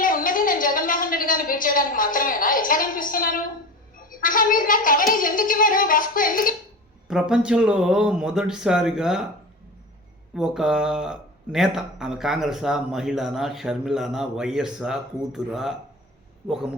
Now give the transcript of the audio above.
ఉన్నది నేను జగన్మోహన్ రెడ్డి గారిని బీట్ చేయడానికి మాత్రమేనా? ఎట్లా కనిపిస్తున్నారు? ఆహా, మీరు నాకు కవరేజ్ ఎందుకు ఇవ్వరు? వఫ్కు ఎందుకు? ప్రపంచంలో మొదటిసారిగా ఒక నేత, ఆమె కాంగ్రెసా, మహిళనా, షర్మిలానా, వైఎస్ఆ, కూతురా, ఒక.